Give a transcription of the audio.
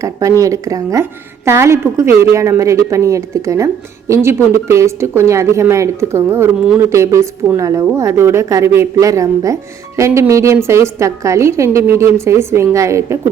Cut பண்ணி எடுக்கிறாங்க. தாளிப்புக்கு வேறையாக நம்ம ரெடி பண்ணி எடுத்துக்கணும். இஞ்சி பூண்டு பேஸ்ட்டு கொஞ்சம் அதிகமாக எடுத்துக்கோங்க, ஒரு 3 டேபிள் ஸ்பூன் அளவு. அதோட கருவேப்பிலை ரொம்ப, 2 மீடியம் சைஸ் தக்காளி, 2 மீடியம் சைஸ் வெங்காயத்தை.